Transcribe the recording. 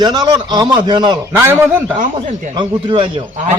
ધ્યાન આલો ને આમાં ધ્યાન આલો. ના, એમાં છે ને તાર. આમાં છે ને ત્યાં. કંકુતરી વાળી.